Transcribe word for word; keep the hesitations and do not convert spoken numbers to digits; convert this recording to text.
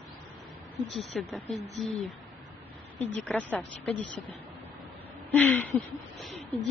Иди сюда, иди. Иди, красавчик, иди сюда. Иди.